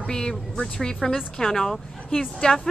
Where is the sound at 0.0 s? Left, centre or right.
Centre.